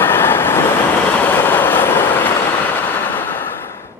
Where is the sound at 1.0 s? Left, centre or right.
Left.